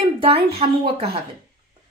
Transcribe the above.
Daîm hemû weke hev in.